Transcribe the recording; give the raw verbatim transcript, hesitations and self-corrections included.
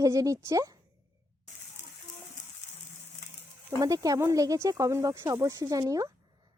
ভেজে নিচ্ছে। তোমাদের কেমন লেগেছে কমেন্ট বক্সে অবশ্যই জানিও।